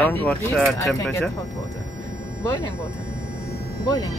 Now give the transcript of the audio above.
Around what I can get temperature? Hot water. Boiling water. Boiling.